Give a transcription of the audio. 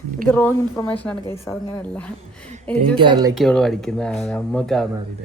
ഇത് wrong information ആണ് guys, അതങ്ങനെയല്ല. എനിക്കറിയില്ല, അവള് പഠിക്കുന്ന നമ്മക്കാന്നറിയില്ല.